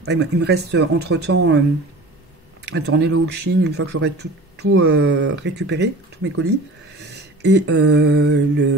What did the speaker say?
Il me reste entre-temps à tourner le haul Shein une fois que j'aurai tout récupéré, tous mes colis. Et le